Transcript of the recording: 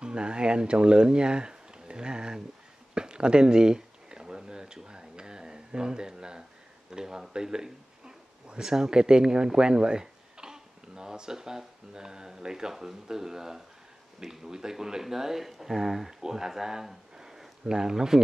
Là hay ăn chóng lớn nha. Thế là con tên gì? Cảm ơn chú Hải nha. Con tên là Lê Hoàng Tây Lĩnh. Ủa, sao cái tên nghe quen quen vậy? Nó xuất phát lấy cảm hứng từ đỉnh núi Tây Côn Lĩnh đấy. À, của Hà Giang. Là nóc.